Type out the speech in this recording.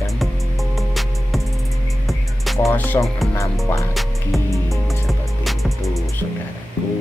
Jam 06 pagi seperti itu, saudaraku.